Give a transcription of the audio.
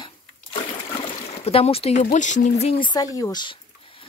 Потому что ее больше нигде не сольешь.